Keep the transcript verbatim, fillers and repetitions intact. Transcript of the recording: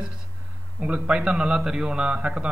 உங்களுக்கு பைத்தான் நல்லா தெரியும், நான் ஹேக்கத்தான்.